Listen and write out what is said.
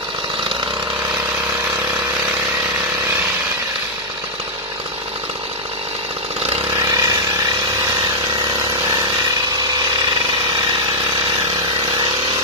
(no speech)